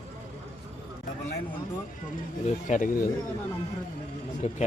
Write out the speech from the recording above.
9912. రేపు కేటగిరీ కదా, రేపు.